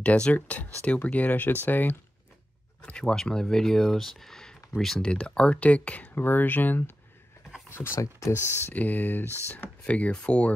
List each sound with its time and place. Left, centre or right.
0.0 s speech: left
2.8 s speech: centre
5.0 s speech: centre
6.1 s speech: left
7.7 s speech: left
8.7 s speech: left
9.8 s speech: left